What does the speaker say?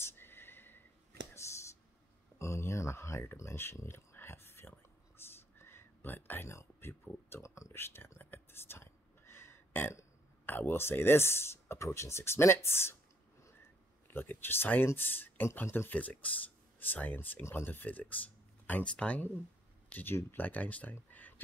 Because when you're in a higher dimension, you don't have feelings. But I know people don't understand that at this time. And I will say this, approaching 6 minutes. Look at your science and quantum physics. Science and quantum physics. Einstein, did you like Einstein?